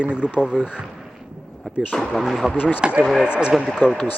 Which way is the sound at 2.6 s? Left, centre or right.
Left.